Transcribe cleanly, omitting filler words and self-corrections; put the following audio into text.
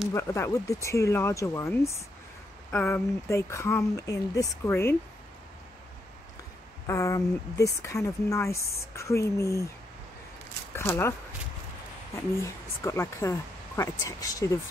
But that with the two larger ones, they come in this green, this kind of nice creamy colour. It's got like a quite a textured of